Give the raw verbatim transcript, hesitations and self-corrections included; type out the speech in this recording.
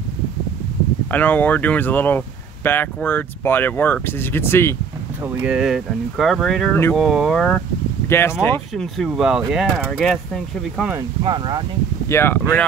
I know what we're doing is a little backwards, but it works, as you can see. Until we get a new carburetor new or gas tank. Emulsion tube out. Yeah, our gas tank should be coming. Come on, Rodney. Yeah, right now.